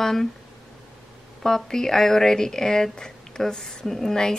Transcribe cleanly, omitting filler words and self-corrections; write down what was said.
One poppy I already add those nice.